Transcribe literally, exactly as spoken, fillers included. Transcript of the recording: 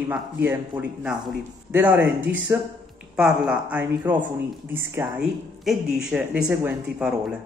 Di Empoli-Napoli. De Laurentiis parla ai microfoni di Sky e dice le seguenti parole.